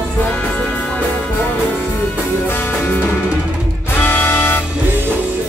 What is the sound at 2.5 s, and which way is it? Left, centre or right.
Music, left.